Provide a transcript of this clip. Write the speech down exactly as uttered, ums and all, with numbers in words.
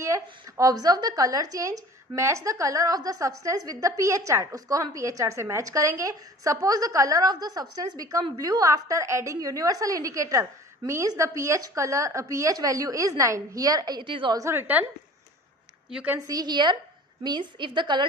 Observe the colour change, match the colour of the substance with the P H chart. उसको हम P H chart से match करेंगे। Suppose the colour of the substance become blue after adding universal indicator, means the P H color, P H value is nine. Here it is also written, you can see here, means if the color